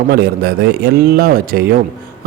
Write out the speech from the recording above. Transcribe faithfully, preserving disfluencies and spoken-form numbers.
இருந்தது எல்லாவற்றையும்.